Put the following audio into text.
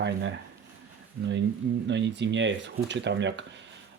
Fajne. No i nic im nie jest. Huczy tam jak.